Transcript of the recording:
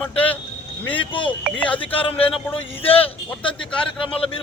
అంటే మీకు మీ అధికారం లేనప్పుడు ఇదే వర్ధంతి కార్యక్రమాల్లో మీరు.